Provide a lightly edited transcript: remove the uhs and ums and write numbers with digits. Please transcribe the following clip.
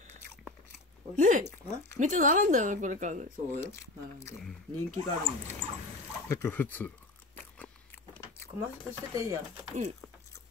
ねえ、めっちゃ並んだよね、これからね。そうよ、並んで。人気があるんだ。結構普通。マスクしてていいやろ。うん。